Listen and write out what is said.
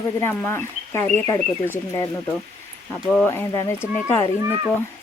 അപ്പോൾ ഇതിന് അമ്മ കറിയൊക്കെ അടുപ്പത്ത് വെച്ചിട്ടുണ്ടായിരുന്നു കേട്ടോ. അപ്പോൾ എന്താണെന്ന് വെച്ചിട്ടുണ്ടെങ്കിൽ കറി ഇന്നിപ്പോൾ